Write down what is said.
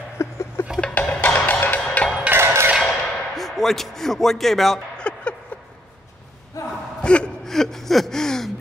What came out?